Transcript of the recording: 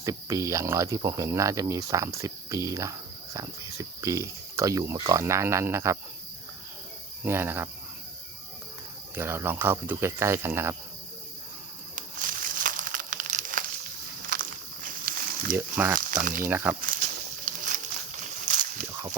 10 ปีอย่างน้อยที่ผมเห็นน่าจะมี 30 ปีนะ30-40 ปีก็อยู่มาก่อนหน้านั้นนะครับ เนี่ยนะครับ เดี๋ยวเราลองเข้าไปดูใกล้ๆกันนะครับ เยอะมากตอนนี้นะครับ เดี๋ยวเขา